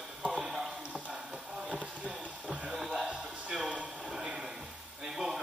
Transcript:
Probably about 2 months' time, but oh, it just feels a little less, but still niggling. And it will go.